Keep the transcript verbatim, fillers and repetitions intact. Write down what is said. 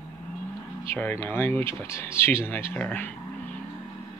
Sorry my language, but she's a nice car.